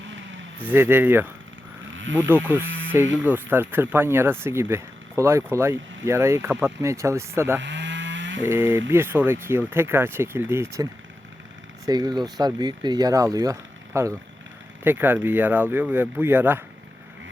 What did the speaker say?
Zedeliyor. Bu doku sevgili dostlar tırpan yarası gibi kolay kolay yarayı kapatmaya çalışsa da bir sonraki yıl tekrar çekildiği için sevgili dostlar büyük bir yara alıyor. Pardon. Tekrar bir yara alıyor ve bu yara